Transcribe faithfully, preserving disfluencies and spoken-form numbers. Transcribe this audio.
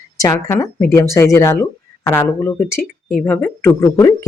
চারখানা মিডিয়াম সাইজের আলু, আর আলুগুলোকে ঠিক এইভাবে টুকরো করে।